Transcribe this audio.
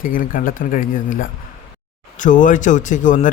എങ്കിലും കണ്ടെത്താൻ കഴിഞ്ഞിരുന്നില്ല. ചൊവ്വാഴ്ച ഉച്ചയ്ക്ക് 1:30.